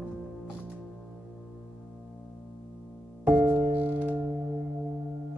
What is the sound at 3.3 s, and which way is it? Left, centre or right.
Music, right.